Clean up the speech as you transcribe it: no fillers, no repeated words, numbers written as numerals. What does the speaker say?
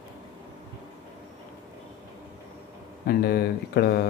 And ఇక్కడ.